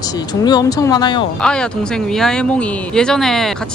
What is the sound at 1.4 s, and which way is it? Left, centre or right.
Speech, centre.